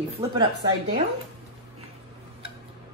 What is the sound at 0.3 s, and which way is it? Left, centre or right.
Speech, centre.